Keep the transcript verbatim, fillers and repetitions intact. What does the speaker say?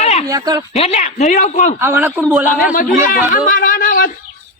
નેકળ. એટલે નહીં આવું કોમ. આ વણક કોણ બોલાવે? મજૂરી મારવાના વાત.